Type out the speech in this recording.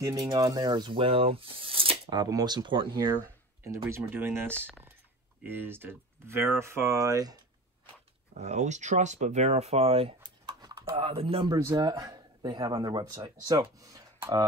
Dimming on there as well. But most important here, and the reason we're doing this, is to verify, always trust, but verify the numbers that they have on their website. So,